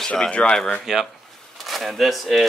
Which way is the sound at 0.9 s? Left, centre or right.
Centre.